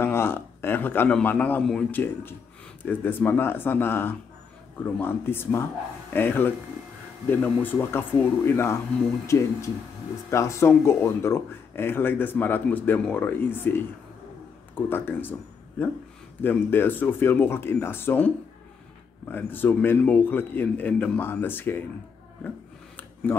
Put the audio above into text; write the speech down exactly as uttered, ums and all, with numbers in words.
Eigenlijk aan de man nanga mun change. Dus des mana sana romantisme eigenlijk de no musu waka furu in a mun change. Dus daar son go ondro eigenlijk des marat moest de moro in zee. Kotakenso. Ja? De, de zoveel mogelijk in de zon, maar zo min mogelijk in, in de maneschijn. Ja? Nou,